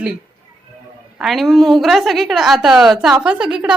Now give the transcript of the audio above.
आणि मोगरा सगळीकडे, आता चाफा सगळीकडे.